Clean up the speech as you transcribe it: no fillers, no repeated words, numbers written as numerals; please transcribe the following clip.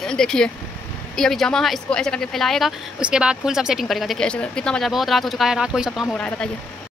देखिए ये अभी जमा है, इसको ऐसे करके फैलाएगा, उसके बाद फूल सब सेटिंग करेगा। देखिए ऐसे कितना बजा, बहुत रात हो चुका है, रात को ही सब काम हो रहा है, बताइए।